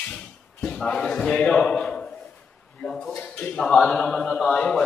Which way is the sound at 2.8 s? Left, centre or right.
Centre.